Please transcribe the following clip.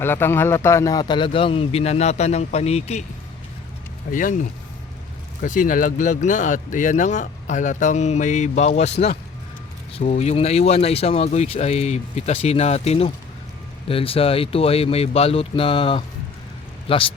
Halatang halata na talagang binanata ng paniki. Ayan oh. Kasi nalaglag na at ayan na nga, halatang may bawas na. So yung naiwan na isa, mga gawiks, ay pitasin natin, no. Dahil sa ito ay may balot na plastic.